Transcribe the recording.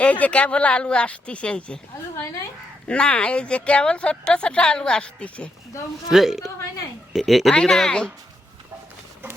এই যে কেবল আলু আসতিছে, এই যে। আলু হয় নাই? না, এই যে কেবল ছোট্ট ছোট্ট আলু আসতিছে। এদিকে দেখো।